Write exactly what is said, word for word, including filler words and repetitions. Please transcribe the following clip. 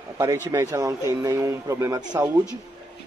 Aparentemente ela não tem nenhum problema de saúde.